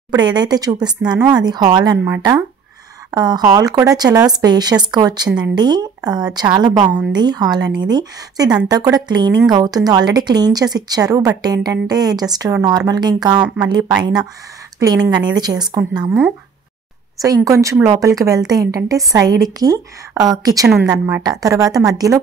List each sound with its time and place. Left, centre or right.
0.1 s speech: centre
15.0 s speech: centre